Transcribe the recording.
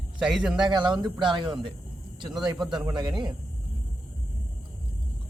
Size ఇందాక ఎలా ఉంది, ఇప్పుడు అలాగే ఉంది. చిన్నది అయిపోద్ది అనుకున్నా కానీ.